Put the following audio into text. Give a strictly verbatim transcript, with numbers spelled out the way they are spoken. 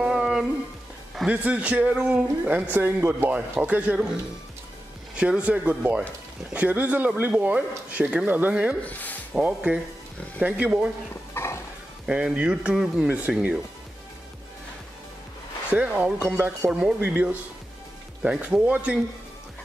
This is Sheru and saying good boy. Okay, Sheru? Sheru say good boy. Sheru is a lovely boy. Shaking the other hand. Okay. Thank you, boy. And YouTube missing you. Say, I will come back for more videos. Thanks for watching.